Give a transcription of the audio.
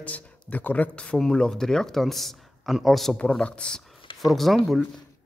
The correct formula of the reactants and also products. For example,